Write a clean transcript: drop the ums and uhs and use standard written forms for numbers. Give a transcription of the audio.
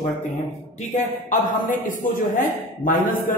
करते हैं, ठीक है। अब हमने इसको जो है माइनस कर।